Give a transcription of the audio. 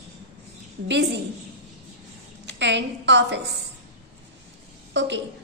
Busy and office. Okay.